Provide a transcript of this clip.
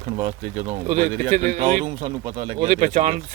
واسطے جدوں اوہدے کتھے کنٹرول روم سانوں پتہ لگیا تے اسیں اوہدی پچھان۔